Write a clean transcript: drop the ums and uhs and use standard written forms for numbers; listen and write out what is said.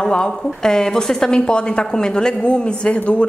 O álcool. Vocês também podem estar comendo legumes, verduras.